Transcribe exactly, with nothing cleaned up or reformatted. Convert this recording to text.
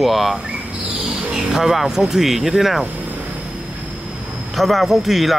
Của thỏi vàng phong thủy như thế nào? Thỏi vàng phong thủy là